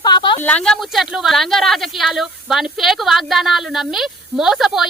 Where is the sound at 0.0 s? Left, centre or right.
Centre.